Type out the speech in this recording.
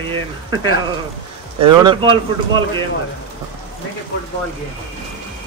ये इन्होंने football game है। नहीं, फुटबॉल गेम।